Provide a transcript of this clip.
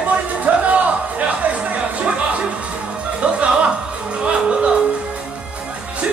머리 좀 쳐줘. 야, 너 나와. 너 나와.